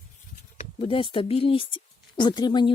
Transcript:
Буде стабільність в отриманні.